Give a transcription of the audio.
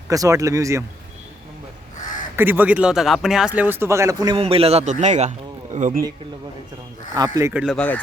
कसं वाटलं म्युझियम? कधी बघितलं होता का आपण? ह्या असल्या वस्तू बघायला पुणे मुंबईला जातो नाही का? इकडलं बघायचं राहून जातं. आपल्या इकडलं बघायचं.